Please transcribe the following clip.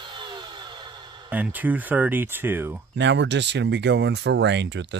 And 232. Now we're just going to be going for range with this.